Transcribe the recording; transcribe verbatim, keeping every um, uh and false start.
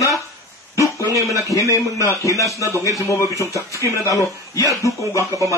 Duk konge mena kene mena kinasna donge semua bisong chakchiki mena dalo ya duk kong gakaba.